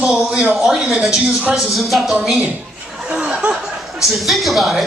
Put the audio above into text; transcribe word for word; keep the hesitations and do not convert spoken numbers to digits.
You know, argument that Jesus Christ is in fact Armenian. So think about it.